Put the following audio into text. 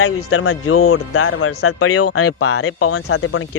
વિસ્તારમાં જોરદાર વરસાદ પડ્યો અને ભારે પવન સાથે પણ.